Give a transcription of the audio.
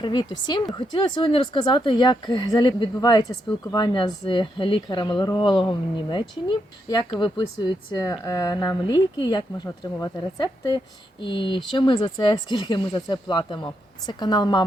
Привіт усім! Хотіла сьогодні розказати, як взагалі відбувається спілкування з лікарем-алергологом в Німеччині, як виписуються нам ліки, як можна отримувати рецепти і що ми за це, скільки ми за це платимо. Це канал Мама.